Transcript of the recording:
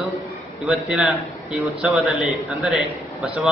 ಇವತ್ತಿನ ಈ ಉತ್ಸವದಲ್ಲಿ ಅಂದರೆ ಬಸವ.